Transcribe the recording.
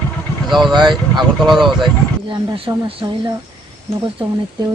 যাওয়া যায়, আগরতলা যাওয়া যায়। আমরা সমস্যা হইল নগর।